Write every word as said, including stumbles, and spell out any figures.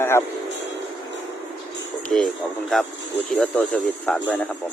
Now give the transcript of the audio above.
นะครับ โอเค ขอบคุณครับอูชิออโต้เซอร์วิสฝากด้วยนะครับผม